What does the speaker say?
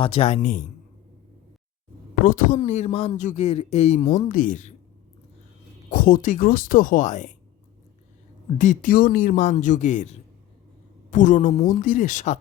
যায়নি। প্রথম নির্মাণ যুগের এই মন্দির ক্ষতিগ্রস্ত হওয়ায় দ্বিতীয় নির্মাণ যুগের পুরনো মন্দিরের সাথে।